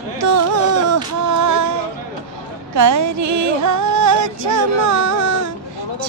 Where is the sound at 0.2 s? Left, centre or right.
Right.